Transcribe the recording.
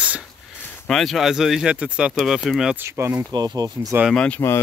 Manchmal, also ich hätte jetzt gedacht, da wäre viel mehr Spannung drauf auf dem Seil. Manchmal.